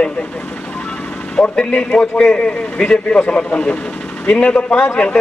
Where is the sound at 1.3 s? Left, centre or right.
Centre.